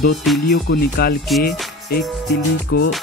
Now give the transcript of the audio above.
दो तीलियों को निकाल के एक तीली को।